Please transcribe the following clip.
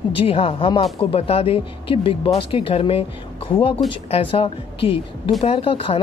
जी हाँ, हम आपको बता दें कि बिग बॉस के घर में हुआ कुछ ऐसा कि दोपहर का खाना।